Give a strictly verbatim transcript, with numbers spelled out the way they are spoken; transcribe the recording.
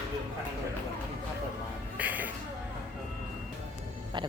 ไป